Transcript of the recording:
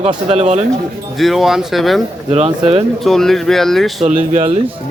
কষ্ট তাহলে বলেন। 017 017 40 42 40 42।